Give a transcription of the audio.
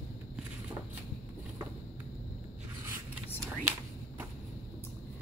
Sorry.